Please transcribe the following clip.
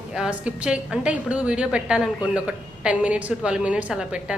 Skip అంటే ఇప్పుడు video పెట్టాను అనుకోండి, ఒక 10 minutes 12 minutes అలా పెట్టాను.